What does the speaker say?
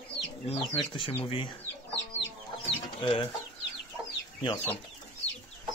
Jak to się mówi, niosą.